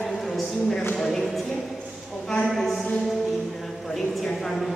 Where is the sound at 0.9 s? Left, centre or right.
Centre.